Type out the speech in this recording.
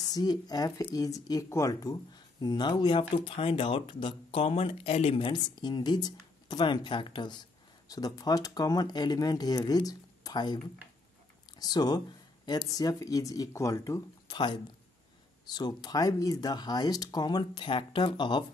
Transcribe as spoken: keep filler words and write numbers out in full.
C F is equal to, now we have to find out the common elements in these prime factors. So the first common element here is five. So H C F is equal to five. So five is the highest common factor of